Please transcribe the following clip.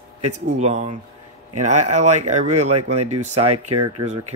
It's Oolong. And I really like when they do side characters or